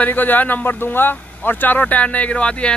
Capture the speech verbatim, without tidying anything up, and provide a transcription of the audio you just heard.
को जो है नंबर दूंगा। और चारों टायर नए गिरवा दिए हैं।